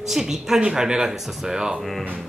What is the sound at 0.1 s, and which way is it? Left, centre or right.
Speech, centre.